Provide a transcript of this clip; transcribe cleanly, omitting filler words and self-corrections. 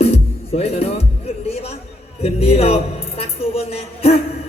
สวยแล้วเนาะ ขึ้นดีปะ ขึ้นดีแล้ว ตักสู่เบิ่งแน่ ฮะ